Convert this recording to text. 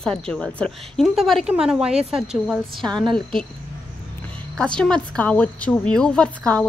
జ్యువెల్స్లో. ఇంతవరకు మన వైఎస్ఆర్ జ్యువెల్స్ ఛానల్కి కస్టమర్స్ కావచ్చు, వ్యూవర్స్ కావచ్చు.